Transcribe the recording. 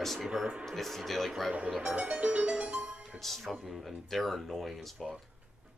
Rescue her if they, like, grab a hold of her. It's fucking... And they're annoying as fuck.